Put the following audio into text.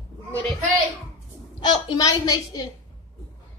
With it. Hey. Oh, Imani's Nation.